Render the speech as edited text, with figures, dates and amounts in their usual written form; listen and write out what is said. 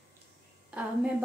मैं।